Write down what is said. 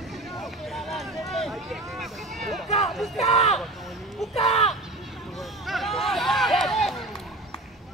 Buka, buka! Buka!